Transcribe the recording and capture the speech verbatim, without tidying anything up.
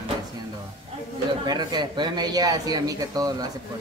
Diciendo, y los perros que después me llega a decir a mí que todo lo hace por